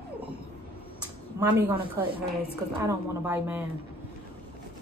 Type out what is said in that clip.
Mommy gonna cut hers because I don't want to bite mine.